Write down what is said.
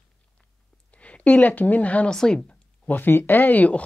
إلك منها نصيب. وفي آية أخرى.